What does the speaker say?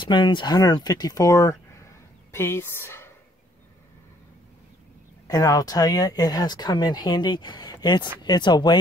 154 piece, and I'll tell you, it has come in handy. It's a way